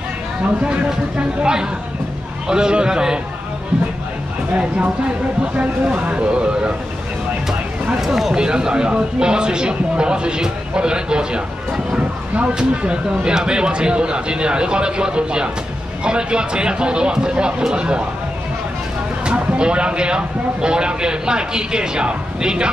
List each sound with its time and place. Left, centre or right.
1.4 s speech: right
4.6 s speech: right
8.0 s speech: centre
8.4 s speech: right
12.5 s speech: right
19.2 s speech: right